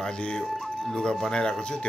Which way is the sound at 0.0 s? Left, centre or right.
Centre.